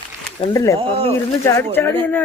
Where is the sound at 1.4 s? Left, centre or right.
Centre.